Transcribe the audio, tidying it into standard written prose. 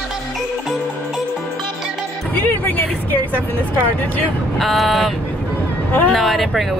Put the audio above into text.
You didn't bring any scary stuff in this car, did you? No, I didn't bring a